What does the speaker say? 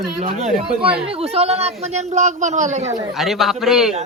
कोलमी घुसवलं ना आतमध्ये, ब्लॉग बनवायला गेलाय. अरे बापरे.